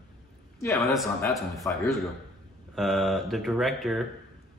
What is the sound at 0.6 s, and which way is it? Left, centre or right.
A woman's voice, centre.